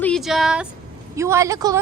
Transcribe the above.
Yiyeceğiz. Yuvarlak olan.